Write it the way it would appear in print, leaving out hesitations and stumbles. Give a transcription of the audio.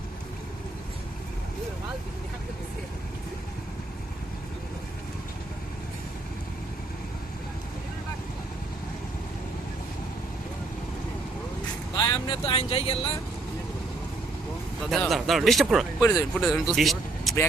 ভাই, আপনি তো আইন যাই গেলা। দাঁড়াও, দাঁড়াও, ডিস্টার্ব করো। পড়ে যাবেন, পড়ে যাবেন। ব্রেক।